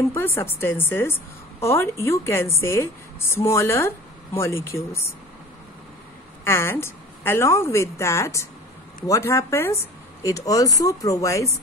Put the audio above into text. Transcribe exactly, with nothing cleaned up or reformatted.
Simple substances, or you can say smaller molecules. And along with that, what happens? It also provides